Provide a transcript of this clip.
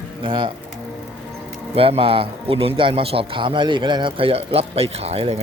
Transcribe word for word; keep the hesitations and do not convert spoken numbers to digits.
นะฮะ แวะมาอุดหนุนกันมาสอบถามรายละเอียดก็ได้นะครับ ใครจะรับไปขายอะไรเงี้ย